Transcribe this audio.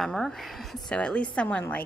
So at least someone likes.